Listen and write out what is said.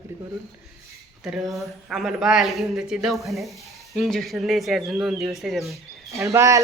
करून तर आम्हाला बाळाला घेऊन जायचे दवाखान्यात, इंजेक्शन द्यायचे अजून 2 दिवस त्याच्यामुळे. आणि बाळाला.